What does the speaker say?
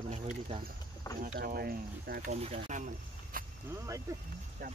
លីសា លីសាកុំលីសា មិនទេ។